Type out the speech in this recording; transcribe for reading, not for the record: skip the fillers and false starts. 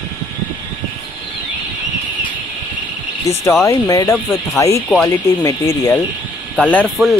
This toy made up with high quality material, colorful